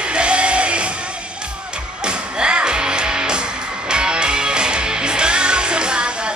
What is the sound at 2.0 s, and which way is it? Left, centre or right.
Music, right.